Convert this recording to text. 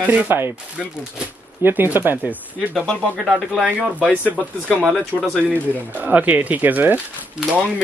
35। बिल्कुल सर। ये 335। ये double pocket article आएंगे और 22 से 32 का माल है, छोटा साइज नहीं दे रहा मैं। ओके ठीक है सर। लॉन्ग।